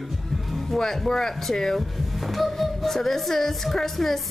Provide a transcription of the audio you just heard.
What we're up to. So this is Christmas.